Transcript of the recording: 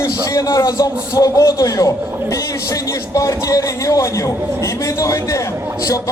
Батьківщина разом з Свободою більше, ніж Партія регіонів. І ми доведемо, що